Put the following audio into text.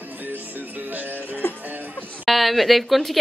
They've gone to get